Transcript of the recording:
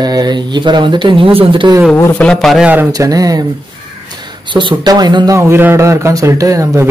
இவரை வந்துட்டு நியூஸ் வந்துட்டு ஊர் ஃபுல்லாக பறைய ஆரம்பிச்சானே. ஸோ சுட்டவன் இன்னும் தான் உயிரோட தான் இருக்கான்னு சொல்லிட்டு நம்ம.